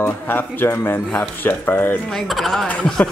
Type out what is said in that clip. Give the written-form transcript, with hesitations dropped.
Half German, half Shepherd. Oh my gosh.